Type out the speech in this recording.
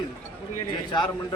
जे चार मंडळ.